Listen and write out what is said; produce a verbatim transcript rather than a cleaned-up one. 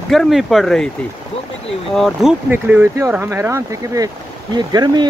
गर्मी पड़ रही थी और धूप निकली हुई थी और हम हैरान थे कि भाई ये गर्मी।